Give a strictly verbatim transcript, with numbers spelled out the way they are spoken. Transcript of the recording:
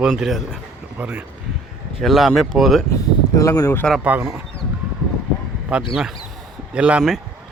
போகுதுன்னு தெரியாது. பாருங்கள், எல்லாமே போகுது. இதெல்லாம் கொஞ்சம் உஷாராக பார்க்கணும். பார்த்தீங்களா, எல்லாமே.